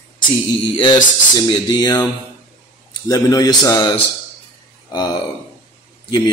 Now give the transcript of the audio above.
Tees. Send me a DM. Let me know your size. Give me